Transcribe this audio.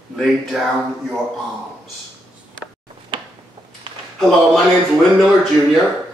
Lay down your arms. Hello, my name's Lynn Miller Jr.